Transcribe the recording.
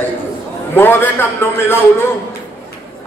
Mwove kamu na omilaulu.